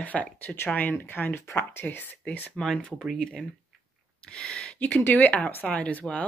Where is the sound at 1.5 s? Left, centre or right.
Left.